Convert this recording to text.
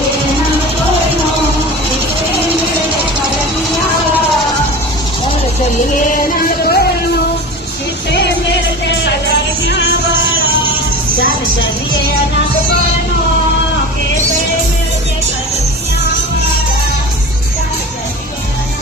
چل چلیے انندپور نوں، کتے مل جے کلغیاں والا۔ چل چلیے انندپور نوں، کتے مل جے کلغیاں والا۔ چل چلیے۔